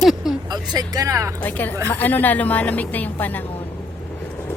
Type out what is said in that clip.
Outside ka na. Okay, ano na, lumalamig na yung panahon.